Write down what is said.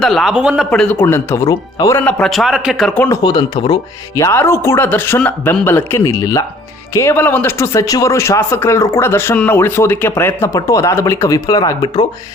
ಲಾಭವನ್ನು ಪಡೆದುಕೊಂಡಂಥವರು, ಅವರನ್ನು ಪ್ರಚಾರಕ್ಕೆ ಕರ್ಕೊಂಡು ಹೋದಂಥವರು ಯಾರೂ ಕೂಡ ದರ್ಶನ್ ಬೆಂಬಲಕ್ಕೆ ನಿಲ್ಲಿಲ್ಲ. ಕೇವಲ ಒಂದಷ್ಟು ಸಚಿವರು, ಶಾಸಕರೆಲ್ಲರೂ ಕೂಡ ದರ್ಶನ ಉಳಿಸೋದಕ್ಕೆ ಪ್ರಯತ್ನ ಪಟ್ಟು ಅದಾದ ಬಳಿಕ ವಿಫಲರಾಗ್ಬಿಟ್ರು.